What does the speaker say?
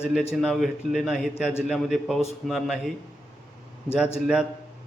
जिल्ह्याचे नाव घेतले नाही त्या जिल्ह्यामध्ये पाऊस होणार नाही. ज्या जिल्ह्यात.